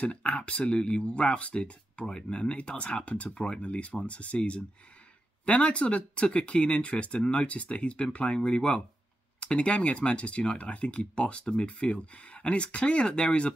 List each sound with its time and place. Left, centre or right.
0.0 s speech: left
2.5 s speech: left